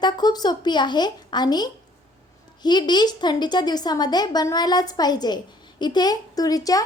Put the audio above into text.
खूप सोपी आहे आणि ही डिश थंडीच्या दिवसामध्ये बनवायलाच पाहिजे. इथे तुरीच्या.